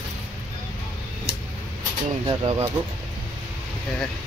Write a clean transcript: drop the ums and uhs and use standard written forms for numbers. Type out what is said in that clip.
Tong da rao babu. Khe.